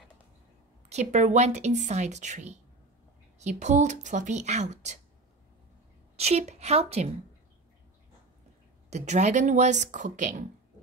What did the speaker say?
Kipper went inside the tree. He pulled Fluffy out. Chip helped him. The dragon was cooking.